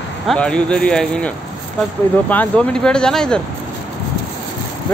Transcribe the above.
हाँ? गाड़ी उधर ही आएगी ना। बस 2 मिनट बैठ जाना इधर।